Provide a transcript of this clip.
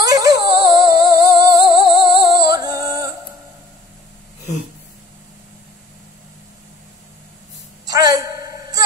حتى.